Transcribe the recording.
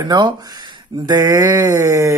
¿No? De